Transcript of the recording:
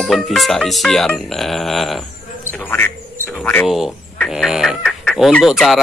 Pun bisa isian. Nah, itu. Nah, untuk cara.